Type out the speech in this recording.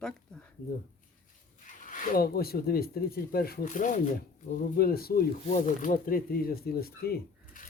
Так? Да. Так, ось, о, дивись, 31 травня обробили сою, хваза 2-3 трійчасті листки.